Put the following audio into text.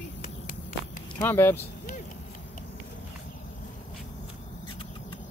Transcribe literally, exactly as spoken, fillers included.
Come on, Babs.